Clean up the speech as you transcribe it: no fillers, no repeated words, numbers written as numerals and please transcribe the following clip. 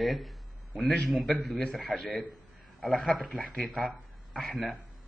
ونجموا نبدلوا ياسر حاجات، على خاطر في الحقيقة إحنا.